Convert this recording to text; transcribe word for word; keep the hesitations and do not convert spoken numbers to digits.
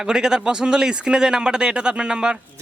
নাগরিকতার পছন্দ হলে স্ক্রিনে যে নাম্বারটা দেয়, এটা তো আপনার নাম্বার।